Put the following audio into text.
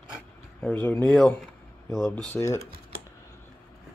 There's O'Neill. You love to see it.